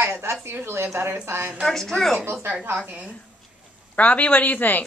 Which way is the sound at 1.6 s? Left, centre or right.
Centre.